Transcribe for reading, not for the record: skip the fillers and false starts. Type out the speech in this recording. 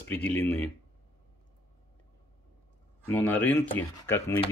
Распределены. Но на рынке, как мы